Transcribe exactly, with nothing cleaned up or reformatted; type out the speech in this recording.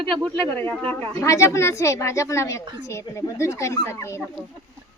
ભાજપના છે, ભાજપના વ્યક્તિ છે, એટલે બધું જ કરી શકે એ લોકો.